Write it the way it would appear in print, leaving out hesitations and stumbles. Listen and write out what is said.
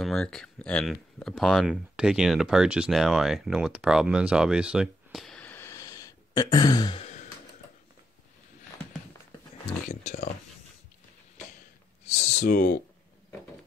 Work, and upon taking it apart just now, I know what the problem is, obviously. You can tell. So